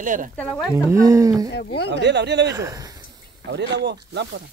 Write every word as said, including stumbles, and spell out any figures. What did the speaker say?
Te la voy a tapar. Abriela, abriela, bicho. Abriela vos, lámpara.